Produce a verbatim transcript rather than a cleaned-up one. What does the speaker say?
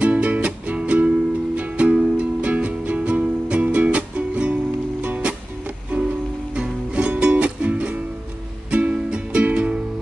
(no speech)